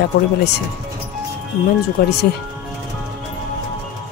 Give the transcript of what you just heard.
বেয়া কৰি পেলাইছে, ইমান জোকাৰিছে।